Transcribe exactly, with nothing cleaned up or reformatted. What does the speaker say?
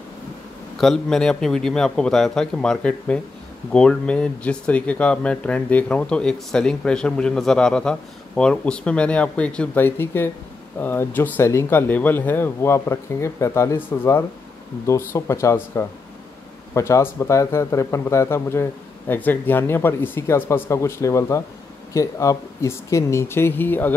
कल मैंने अपनी वीडियो में आपको बताया था कि मार्केट में गोल्ड में जिस तरीके का मैं ट्रेंड देख रहा हूँ तो एक सेलिंग प्रेशर मुझे नज़र आ रहा था, और उसमें मैंने आपको एक चीज़ बताई थी कि जो सेलिंग का लेवल है वो आप रखेंगे पैंतालीस हज़ार दो सौ पचास का। पचास बताया था, तिरपन बताया था, मुझे एग्जैक्ट ध्यान नहीं है, पर इसी के आसपास का कुछ लेवल था कि आप इसके नीचे ही अगर।